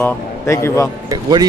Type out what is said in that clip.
Thank you, bro. What do